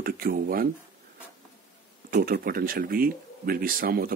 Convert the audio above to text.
To Q1, total potential V will be sum of the